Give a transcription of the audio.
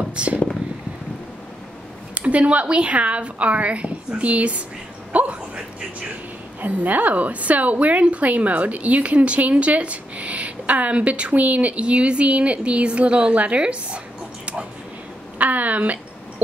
Then what we have are these, oh, hello. So we're in play mode. You can change it between using these little letters.